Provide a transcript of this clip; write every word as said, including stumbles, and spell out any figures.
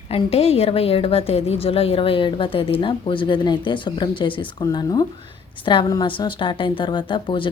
అంటే ఇరవై ఏడవ తేదీ, జూలై ఇరవై ఏడవ తేదీన పూజ గదిని అయితే శుభ్రం చేసేసుకున్నాను. శ్రావణ మాసం స్టార్ట్ అయిన తర్వాత పూజ.